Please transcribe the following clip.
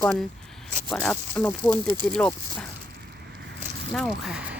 ก่อนอุณหภูมิจะติดลบ เน่าค่ะ